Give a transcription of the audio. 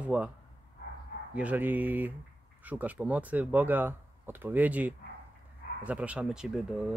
Jeżeli szukasz pomocy Boga, odpowiedzi, zapraszamy Ciebie do